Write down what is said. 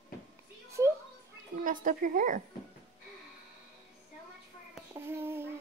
See? You messed up your hair.